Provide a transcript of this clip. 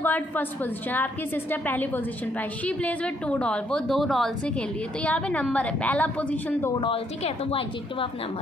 Got first position, आपकी sister पहली position पर है। She plays with two doll, वो दो डॉल से खेल रही है। तो यहाँ पे नंबर है, पहला पोजीशन दो डॉल, ठीक है, तो वो adjective of number.